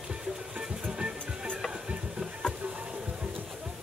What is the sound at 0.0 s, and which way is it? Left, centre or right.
Music, centre.